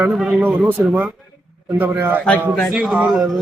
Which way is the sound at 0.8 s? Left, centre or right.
Right.